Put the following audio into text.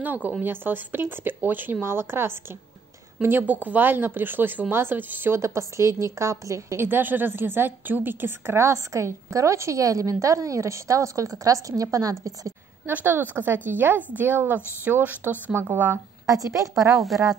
Много, у меня осталось в принципе очень мало краски. Мне буквально пришлось вымазывать все до последней капли. И даже разрезать тюбики с краской. Короче, я элементарно не рассчитала, сколько краски мне понадобится. Ну что тут сказать, я сделала все, что смогла. А теперь пора убираться.